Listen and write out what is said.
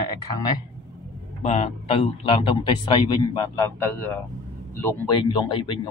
ឯខាងនេះបាទទៅឡើងទៅប្រទេសស្រីវិញបាទឡើងទៅលងវែងលងអីវិញ។